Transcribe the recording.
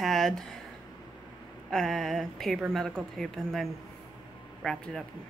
Had paper medical tape and then wrapped it up.